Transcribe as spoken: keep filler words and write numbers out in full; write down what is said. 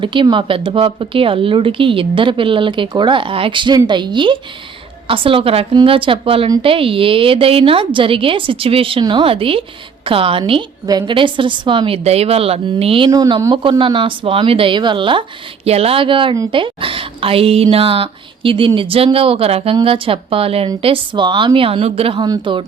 మా పెద్ద పాపకి, అల్లుడికి, ఇద్దరు పిల్లలకి కూడా యాక్సిడెంట్ అయ్యి అసలు ఒక రకంగా చెప్పాలంటే ఏదైనా జరిగే సిచ్యువేషన్ అది. కానీ వెంకటేశ్వర స్వామి దయ వల్ల, నేను నమ్ముకున్న నా స్వామి దయ వల్ల ఎలాగా అంటే, అయినా ఇది నిజంగా ఒక రకంగా చెప్పాలి అంటే స్వామి అనుగ్రహంతో.